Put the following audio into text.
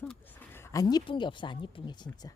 안 이쁜 게 없어. 안 이쁜 게 진짜.